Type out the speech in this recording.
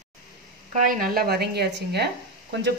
காய் நல்லா வதங்கியாச்சுங்க. கொஞ்சம்